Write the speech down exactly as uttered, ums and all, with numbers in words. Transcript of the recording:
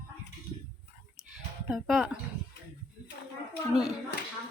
แล้วก็ นี่